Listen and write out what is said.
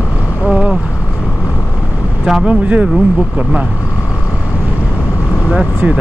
जहाँ पे मुझे रूम बुक करना है। Let's see.